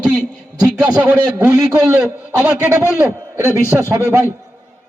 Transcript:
কি জিজ্ঞাসা করে গুলি করলো, আবার কেটে পড়লো, এটা বিশ্বাস হবে ভাই?